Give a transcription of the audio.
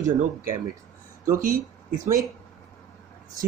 Of gametes, क्योंकि इसमें एक।